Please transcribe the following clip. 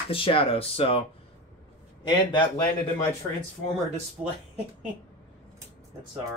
The shadows, so. And that landed in my Transformer display. That's all right.